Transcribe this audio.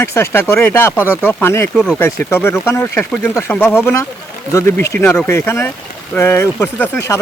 চেষ্টা করে এটা আপাতত পানি একটু রোকাইছে, তবে রোকানোর শেষ পর্যন্ত সম্ভব হবে না যদি বৃষ্টি না রোকে। এখানে উপস্থিত আছেন সাবেক।